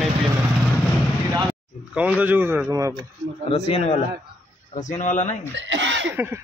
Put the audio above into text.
नहीं पीना। कौन सा जूस है तुम्हारे पास? रसियन वाला। रसियन वाला नहीं।